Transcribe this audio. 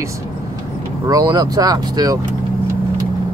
Rolling up top still.